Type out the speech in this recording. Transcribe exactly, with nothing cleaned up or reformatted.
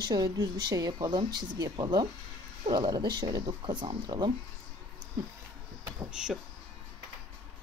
Şöyle düz bir şey yapalım, çizgi yapalım. Buralara da şöyle doku kazandıralım. Şu.